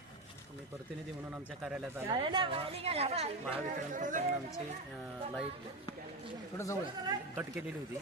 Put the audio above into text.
मी प्रतिनिधी म्हणून आमच्या कार्यालयात आलो तेव्हा महावितरण कंपनीनं आमची लाईट कट केलेली होती.